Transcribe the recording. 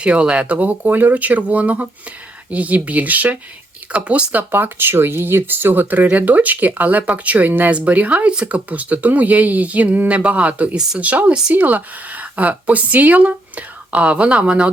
Фіолетового кольору, червоного, її більше. І капуста пак-чой. Її всього три рядочки, але пак-чой не зберігається капуста, тому я її небагато і саджала, сіяла, посіяла. Вона в мене.